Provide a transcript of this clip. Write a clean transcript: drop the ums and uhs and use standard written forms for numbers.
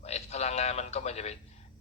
พลังงานมันก็ไม่ได้ไป